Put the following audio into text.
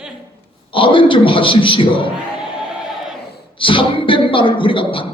아멘 좀 하십시오. 300만을 우리가.